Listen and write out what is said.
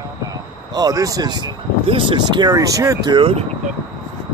Oh, this is scary shit, dude.